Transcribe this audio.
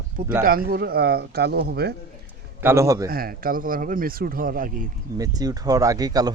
প্রতিটা আঙ্গুর কালো হবে। কালো হবে? হ্যাঁ, কালো কালার হবে মেচুর হওয়ার আগে। মেচিউড হওয়ার আগেই কালো।